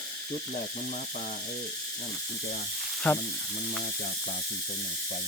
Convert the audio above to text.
จุดแรกมันมาป่าไอ้นั่นกุญแจ ครับ มันมาจากป่าสี่ต้นน่ะไฟ